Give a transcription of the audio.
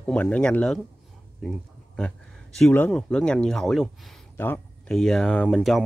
Của mình nó nhanh lớn, siêu lớn luôn, lớn nhanh như hỏi luôn. Đó thì mình cho.